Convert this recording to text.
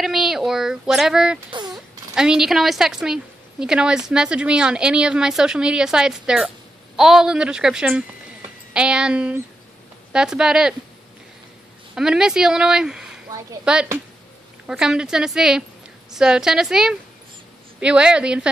To me or whatever. I mean, you can always text me. You can always message me on any of my social media sites. They're all in the description. And that's about it. I'm gonna miss you, Illinois. Like it. But we're coming to Tennessee. So, Tennessee, beware the